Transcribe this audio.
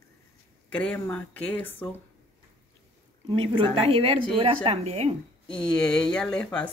Crema, queso. Mis frutas y verduras también. Y ella le fascina.